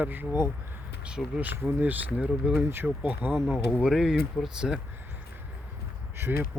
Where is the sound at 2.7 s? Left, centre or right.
Right.